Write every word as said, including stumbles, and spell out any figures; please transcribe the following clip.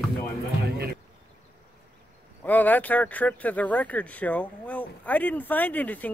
Well, that's our trip to the record show. Well, I didn't find anything.